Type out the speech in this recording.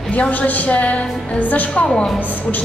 Wiąże się ze szkołą, z uczniami.